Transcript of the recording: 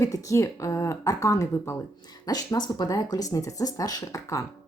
Такі аркани випали. Значить, у нас випадає колісниця, це старший аркан.